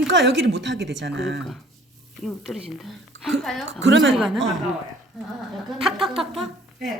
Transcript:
그러니까 여기를 못 하게 되잖아. 그러니까 이거 떨어진다. 그러면 소리가 나? 탁탁탁탁. 네.